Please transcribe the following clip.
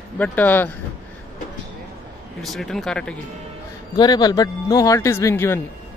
But it's written Karatagi. Gorebal, but no halt is being given.